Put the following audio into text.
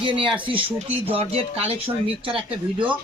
নিয়ে আসছি সুতি georgette collection mixture একটা ভিডিও।